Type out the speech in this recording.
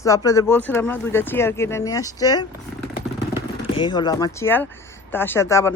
তো আপনাদের বলছিলাম না দুইটা চেয়ার কিনে নিয়ে আসছে, এই হলো আমার চেয়ার। তার সাথে আবার।